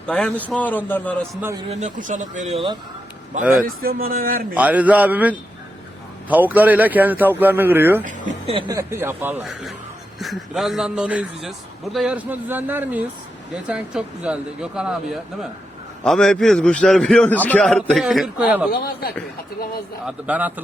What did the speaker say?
Dayanışma var onların arasında. Birbirine kuş alıp veriyorlar. Bak Evet. ben istiyorum, bana vermiyor. Ali Rıza abimin tavuklarıyla kendi tavuklarını kırıyor. Yaparlar. Birazdan da onu izleyeceğiz. Burada yarışma düzenler miyiz? Geçen çok güzeldi. Gökhan abiye, değil mi? Ama hepiniz kuşları biliyorsunuz ki Ama ortaya artık. ödül koyalım. Bulamazlar ki, hatırlamazlar. Ben hatırlamam.